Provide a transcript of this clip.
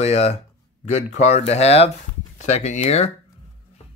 A good card to have. Second year.